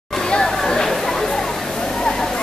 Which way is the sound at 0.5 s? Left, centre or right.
Centre.